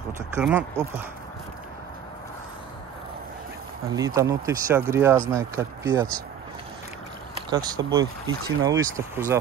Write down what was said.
Вот так карман, опа. Алита, ну ты вся грязная, капец. Как с тобой идти на выставку завтра?